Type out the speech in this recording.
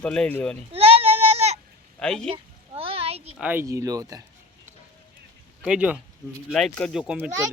તો લઈ લેવાની. લે લે લે લે. આઈ જી. હા, આઈ જી. આઈ જી. લો તાર કહીજો, લાઈક કરજો, કોમેન્ટ કરજો.